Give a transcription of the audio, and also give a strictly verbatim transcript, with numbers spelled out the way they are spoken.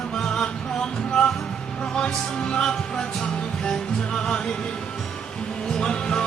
บาทพร้อมพระร้อยสำนักประชันแข่งใจ มวล